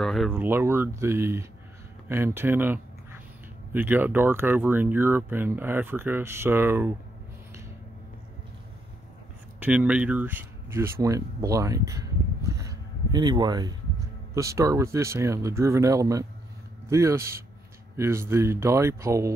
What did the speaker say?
I have lowered the antenna. It got dark over in Europe and Africa, so 10 meters just went blank. Anyway, let's start with this end, the driven element. This is the dipole.